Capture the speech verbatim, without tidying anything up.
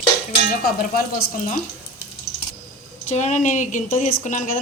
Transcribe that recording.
ఇప్పుడు ఇందులో కొబ్బరి పాలు పోసుకుందాం. చూడండి, నేను ఈ గిన్నెతో తీసుకున్నాను కదా.